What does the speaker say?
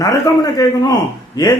నరకమునకేగును. ఏ